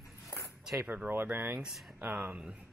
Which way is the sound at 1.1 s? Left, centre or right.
Right.